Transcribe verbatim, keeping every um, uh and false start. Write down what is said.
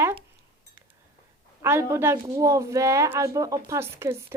Albo na głowę, albo opaskę z